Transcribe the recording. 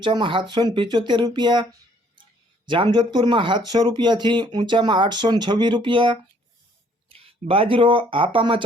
ઊંચામાં 775 રૂપિયા. જામજોધપુરમાં 700 રૂપિયાથી ઊંચામાં 826 રૂપિયા. બાજરો હાપામાં.